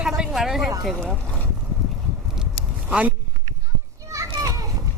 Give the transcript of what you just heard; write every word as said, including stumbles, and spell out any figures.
삼백만 원 해도 되고요. 아니.